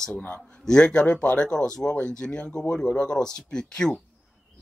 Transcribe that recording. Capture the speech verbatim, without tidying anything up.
Buna iga ekero epara ekorosiwa, abaengineer nkobori baria bakorosia chi P Q.